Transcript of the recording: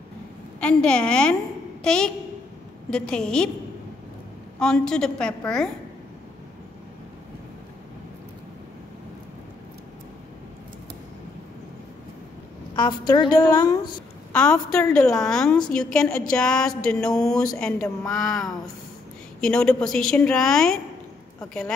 And then take the tape onto the paper. After the lungs, you can adjust the nose and the mouth. You know the position, right? Okay,